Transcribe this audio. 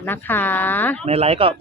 นะคะ ในไลฟ์ก็